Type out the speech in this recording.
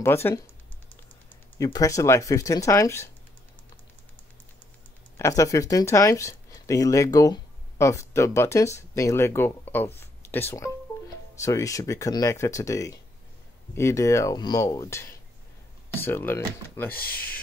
Button. You press it like 15 times. After 15 times, then you let go of the buttons, then you let go of this one. So it should be connected to the EDL mode. So let's.